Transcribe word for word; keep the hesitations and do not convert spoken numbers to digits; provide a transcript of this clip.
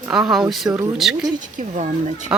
Ага, ось Такі ручки. Ручечки, ванночки.